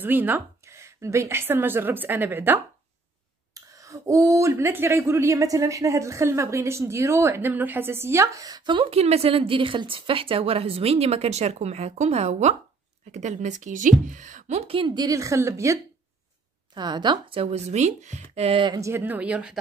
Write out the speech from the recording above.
زوينة، من بين أحسن ما جربت أنا بعدا. والبنات اللي غيقولوا لي مثلا حنا هاد الخل ما بغيناش نديروه، عندنا منه الحساسية، فممكن مثلا ديري خل تفاح حتى هو راه زوين، ديما كنشاركو معاكم. ها هو هكذا البنات كيجي. ممكن ديري الخل الأبيض هذا حتى هو زوين. عندي هاد النوعية وحده.